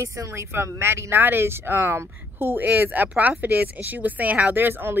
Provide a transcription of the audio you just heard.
Recently from Maddie Nottage, who is a prophetess, and she was saying how there's only